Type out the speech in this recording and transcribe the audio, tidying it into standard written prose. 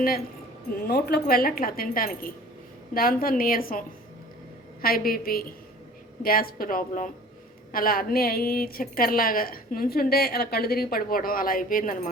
నోట్లోకి వెళ్ళట్లా తినటానికి. దాంతో నీరసం, high BP, gas problem అలా అన్నీ అయ్యి చక్కరలాగా నుంచుంటే అలా కళ్ళు తిరిగి పడిపోవడం అలా అయిపోయిందనమాట.